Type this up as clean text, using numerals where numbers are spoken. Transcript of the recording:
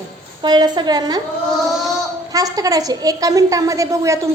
कळलं सगळ्यांना? फास्ट काढायचे. एका मिनिटामध्ये बघूया.